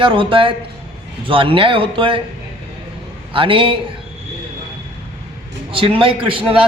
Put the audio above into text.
होत आहेत, जो अन्याय होतोय आणि चिन्मय कृष्णदास.